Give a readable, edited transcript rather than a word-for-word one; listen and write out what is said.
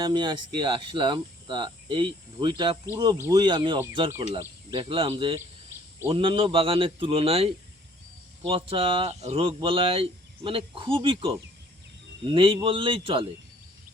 আমি আজকে আসলাম, তা এই ভুঁইটা পুরো ভুঁই আমি অবজার্ভ করলাম, দেখলাম যে অন্যান্য বাগানের তুলনায় পচা রোগবালাই মানে খুবই কম, নেই বললেই চলে।